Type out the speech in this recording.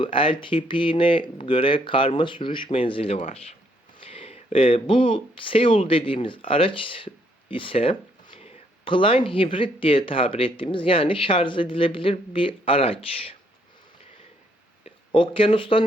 WLTP'ne göre karma sürüş menzili var. Bu Seul dediğimiz araç ise plug-in hibrit diye tabir ettiğimiz, yani şarj edilebilir bir araç. Okyanustan